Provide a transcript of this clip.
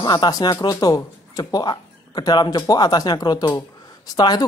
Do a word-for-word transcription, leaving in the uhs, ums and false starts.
Atasnya kroto, cepuk ke dalam cepuk, atasnya kroto. Setelah itu.